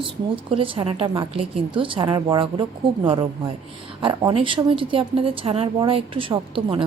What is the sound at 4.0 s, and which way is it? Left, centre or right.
A woman's voice, right.